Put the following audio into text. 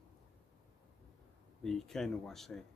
The Kernowase.